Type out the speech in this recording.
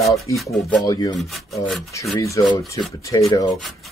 About equal volume of chorizo to potato.